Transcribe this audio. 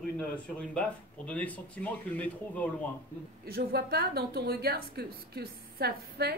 Sur une baffe pour donner le sentiment que le métro va au loin. Je vois pas dans ton regard ce que ça fait.